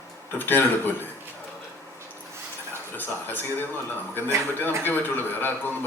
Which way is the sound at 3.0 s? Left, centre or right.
Left.